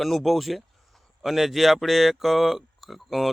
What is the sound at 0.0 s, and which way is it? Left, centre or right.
Speech, centre.